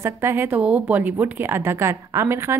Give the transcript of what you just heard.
सकता है तो वो बॉलीवुड के अदाकार आमिर खान।